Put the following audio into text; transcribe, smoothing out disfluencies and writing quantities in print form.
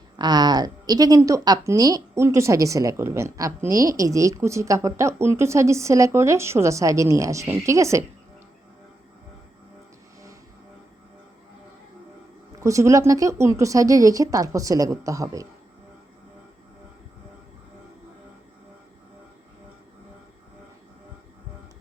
আর এটা কিন্তু আপনি উল্টো সাইডে সেলাই করবেন। আপনি এই যে এই কুচির কাপড়টা উল্টো সাইডে সেলাই করে সোজা সাইডে নিয়ে আসবেন, ঠিক আছে? কুচিগুলো আপনাকে উল্টো সাইডে রেখে তারপর সেলাই করতে হবে।